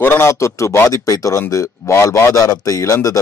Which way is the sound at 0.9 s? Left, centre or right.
Left.